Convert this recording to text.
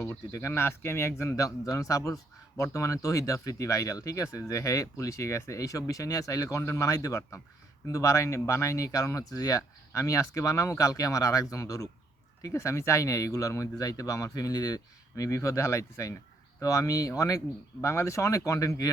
পরবর্তীতে। কেননা আজকে আমি একজন ধরুন সাপোজ বর্তমানে তৌহিদ আফ্রিদি ভাইরাল, ঠিক আছে, যে হে পুলিশে গেছে, এইসব বিষয় নিয়ে চাইলে কন্টেন্ট বানাইতে পারতাম, কিন্তু বানাইনি। কারণ হচ্ছে যে আমি আজকে বানাবো, কালকে আমার আর একজন ধরুক, ঠিক আছে। আমি চাই না এইগুলোর মধ্যে যাইতে বা আমার ফ্যামিলির আমি বিপদে হালাইতে চাই না। তো আমি অনেক বাংলাদেশে অনেক কন্টেন্ট ক্রিয়েটার।